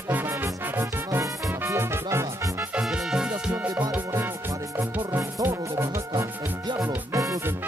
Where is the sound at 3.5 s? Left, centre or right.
Right.